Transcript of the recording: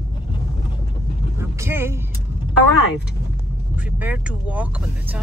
Okay. Arrived. Prepare to walk भन्दैछ।